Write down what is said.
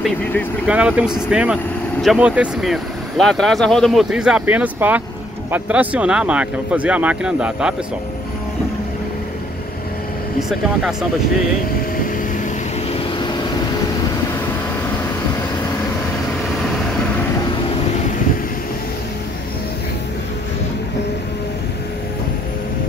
Tem vídeo aí explicando, ela tem um sistema de amortecimento. Lá atrás a roda motriz é apenas para tracionar a máquina, para fazer a máquina andar, tá, pessoal? Isso aqui é uma caçamba cheia, hein?